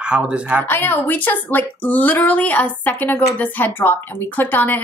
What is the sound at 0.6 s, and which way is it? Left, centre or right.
Speech, left.